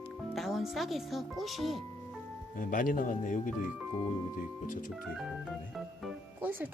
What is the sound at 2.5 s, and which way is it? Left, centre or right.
Speech, left.